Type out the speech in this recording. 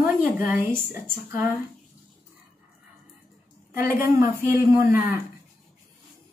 Niya guys, at saka talagang ma-feel mo na.